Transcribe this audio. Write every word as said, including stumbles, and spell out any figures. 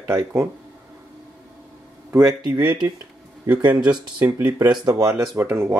Icon. To activate it, you can just simply press the wireless button